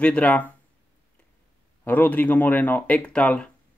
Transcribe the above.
Wydra, Rodrigo Moreno, Ekdal.